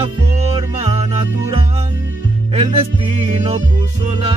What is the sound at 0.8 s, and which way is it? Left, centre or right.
Music, right.